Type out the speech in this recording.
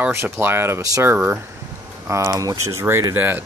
Power supply out of a server, which is rated at